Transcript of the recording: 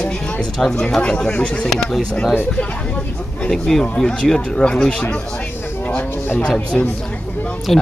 It's a time when you have like revolutions taking place, and I think we're due a revolution anytime soon.